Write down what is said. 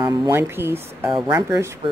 One piece, romper.